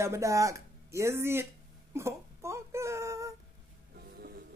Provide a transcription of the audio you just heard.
My dog. You see it? Motherfucker.